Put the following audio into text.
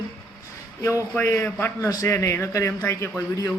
એવો કોઈ પાર્ટનર છે નહીં, નકર એમ થાય કે કોઈ વીડિયો.